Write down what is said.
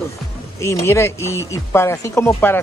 Y mire, y para así como para